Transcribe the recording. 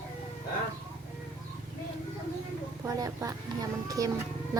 พอแล้วปะอย่ามันเค็ม